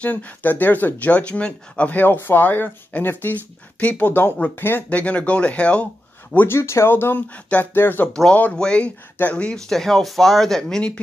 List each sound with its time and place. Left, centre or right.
0.0 s speech: left
4.8 s speech: centre
6.3 s speech: left
8.1 s speech: centre